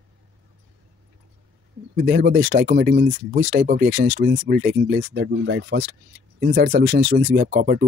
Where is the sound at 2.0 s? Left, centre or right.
Right.